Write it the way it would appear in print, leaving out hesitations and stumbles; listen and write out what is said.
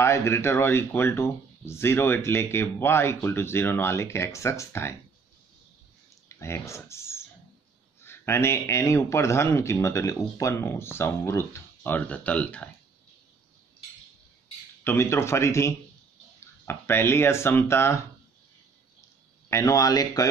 Y greater or equal to 0 એટલે કે Y equal to 0નો આલેખ એક્સ અક્ષ થાય, એક્સ અક્ષ, અને એની ઉપર ધન કિંમત એટલે ઉપરનું સંવૃત અર્ધતલ થાય. તો મિત્રો, ફરીથી આ પહેલી અસમતા, એનો આલેખ કયો?